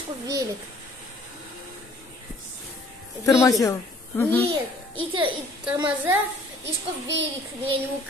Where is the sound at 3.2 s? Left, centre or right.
Centre.